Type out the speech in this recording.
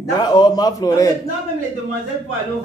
Ma Florette. Maintenant, même les demoiselles pour aller au